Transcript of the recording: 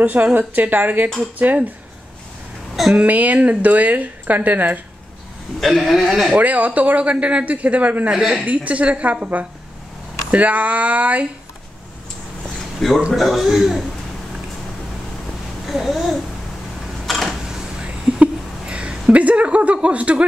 অগ্রসর হচ্ছে, টার্গেট হচ্ছে মেন দইয়ের কন্টেনার। ওরে অত বড় কন্টেনার তুই খেতে পারবি না, যেটা দিচ্ছে সেটা খা পাপা। রায় বেচারা কত কষ্ট করে।